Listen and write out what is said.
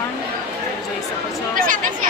તમે જોઈ શકો છો.